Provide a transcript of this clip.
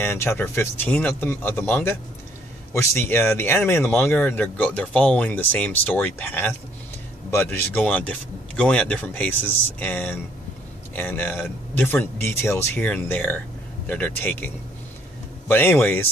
And chapter 15 of the manga, which the anime and the manga, they're following the same story path, but they're just going at different paces and different details here and there that they're taking. But anyways,